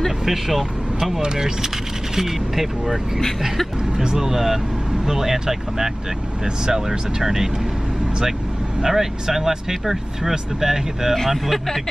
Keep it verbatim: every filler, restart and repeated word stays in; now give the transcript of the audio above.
Official homeowners key paperwork. It was a little, uh, little anticlimactic. The seller's attorney was like, all right, sign the last paper, threw us the bag, the envelope with the